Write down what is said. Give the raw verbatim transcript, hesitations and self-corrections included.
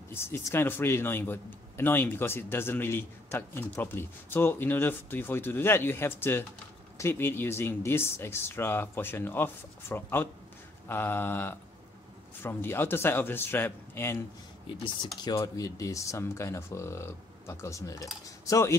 It's, it's kind of really annoying, but annoying because it doesn't really tuck in properly. So in order to, for you to do that, you have to clip it using this extra portion off from out uh, from the outer side of the strap, and it is secured with this some kind of a buckle, something like that. So it